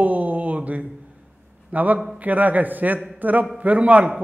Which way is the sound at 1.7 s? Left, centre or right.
Right.